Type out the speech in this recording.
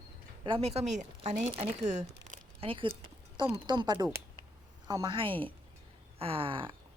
แล้วมีก็มีอันนี้คือต้มปลาดุก เอามาให้